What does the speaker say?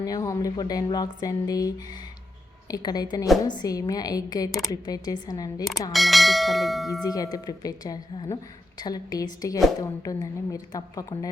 Homely food and blogs అండి. ఇక్కడైతే నేను సేమియా ఎగ్ అయితే ప్రిపేర్ చేశానండి. చాలా అంటే చాలా ఈజీగా అయితే ప్రిపేర్ చేశాను. చాలా టేస్టీగా అయితే ఉంటుందండి. మీరు తప్పకుండా.